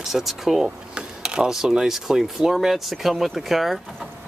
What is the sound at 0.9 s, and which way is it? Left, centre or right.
Speech, centre.